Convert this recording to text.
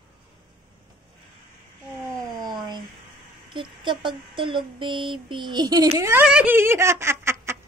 Oy, cute ka pagtulog, baby.